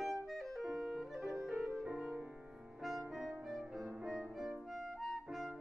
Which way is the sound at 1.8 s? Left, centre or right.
Right.